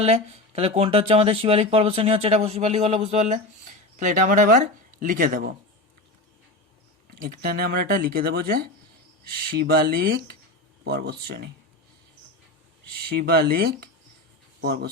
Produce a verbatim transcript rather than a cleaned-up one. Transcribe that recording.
পারলে? তাহলে কোনটা হচ্ছে আমাদের শিবালিক পর্বতশ্রেণী হচ্ছে এটা শিবালিক হলো, বুঝতে পারলে? তাহলে এটা আমরা এবার লিখে দেবো, এখানে আমরা এটা লিখে দেবো যে শিবালিক পর্বতশ্রেণী, শিবালিক পর্বত।